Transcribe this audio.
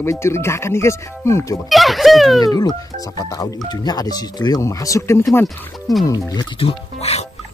Mencurigakan nih guys. Coba kita periksa ujungnya dulu. Siapa tahu di ujungnya ada sesuatu yang masuk teman-teman. Lihat itu. Wow.